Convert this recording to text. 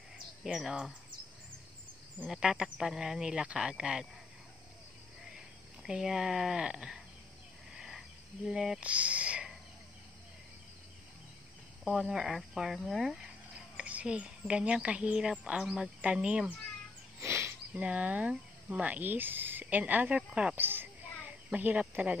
Yan o. Natatakpan na nila kaagad. Kaya, let's honor our farmer. Kasi, ganyan kahirap ang magtanim ng mais and other crops. Mahirap talaga.